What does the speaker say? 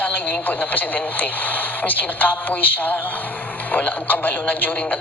Naglingkod na presidente. Miski nakapoy siya, wala ko kabalo na during that.